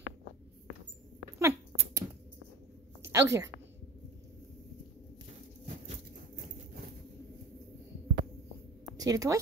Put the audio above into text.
Come on. Out here. See the toy?